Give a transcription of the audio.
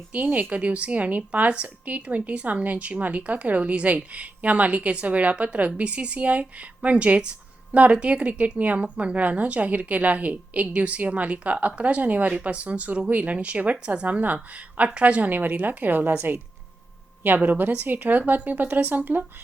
तीन एकदिवसीय आणि पाच T20 सामन्यांची मालिका खेळवली जाईल. या मालिकेचं वेळापत्रक BCCI म्हणजेच भारतीय क्रिकेट नियामक मंडळानं जाहीर केलं आहे. एकदिवसीय मालिका 11 जानेवारीपासून सुरू होईल आणि शेवटचा सामना 18 जानेवारीला खेळवला जाईल. याबरोबरच हे ठळक बातमीपत्र संपलं.